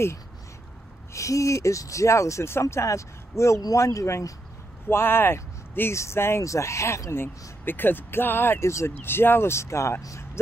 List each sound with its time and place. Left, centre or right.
1.1 s speech: left
4.8 s speech: left
6.4 s speech: left
7.6 s speech: left
8.5 s speech: left
9.0 s speech: left